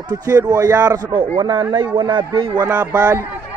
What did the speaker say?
To ceeɗu o yarata ɗo, wona nayi, wona beyi, wona baali.